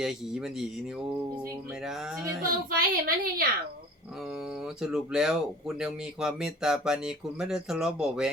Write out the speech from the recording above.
ยหีมันอีกทีนี้โอ้ไม่ได้ สิไปเบิ่งไฟให้มันให้หยัง โอ้สรุปแล้วคุณยังมีความเมตตาปราณีคุณไม่ได้ทะเลาะเบาะแว้ง